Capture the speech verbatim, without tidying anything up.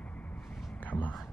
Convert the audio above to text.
Come on.